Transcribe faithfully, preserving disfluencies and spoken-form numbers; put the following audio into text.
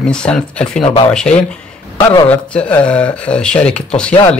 من سنة ألفين وأربعة وعشرين قررت شركة توسيالي.